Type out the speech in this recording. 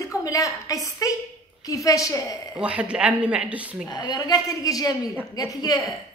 لكم على قصتي كيفاش. واحد العام اللي ما عندوش سميه. قالت لي جميلة، قالت لي.